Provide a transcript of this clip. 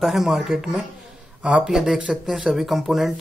है मार्केट में। आप ये देख सकते हैं सभी कंपोनेंट।